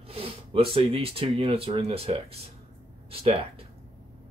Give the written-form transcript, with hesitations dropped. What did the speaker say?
Let's say these two units are in this hex, stacked.